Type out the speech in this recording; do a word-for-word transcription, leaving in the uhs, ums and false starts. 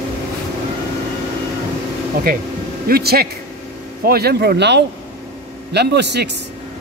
Okay, you check. For example, now number six.